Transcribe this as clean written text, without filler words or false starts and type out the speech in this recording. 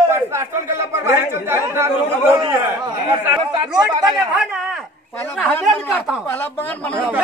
प्रशासन के लापरवाही चलते आज इतना लोग हो है। रोड बने ना पहला बांध करता हूं, पहला बांध।